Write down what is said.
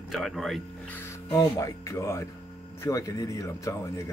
Done right. Oh my God. I feel like an idiot, I'm telling you.